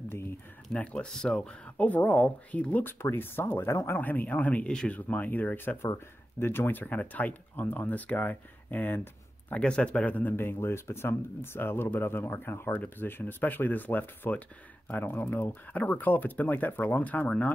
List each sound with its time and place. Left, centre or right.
0.1 s a sound: left
0.7 s speech: left
1.9 s speech: left
2.8 s speech: left
4.6 s speech: centre
4.9 s speech: left
9.5 s speech: left
10.3 s speech: left